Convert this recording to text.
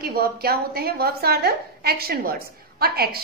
कि वर्ब क्या होते हैं। Verbs are the action words, और एक्शन।